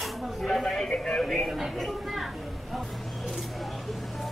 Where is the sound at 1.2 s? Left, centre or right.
Centre.